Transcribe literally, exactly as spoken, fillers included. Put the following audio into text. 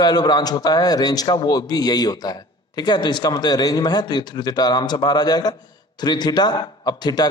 Value branch होता है range का वो भी यही होता है, ठीक है। तो इसका मतलब रेंज में है तो ये थ्री थीटा आराम से बाहर आ जाएगा, थ्री थीटा। अब थीटा।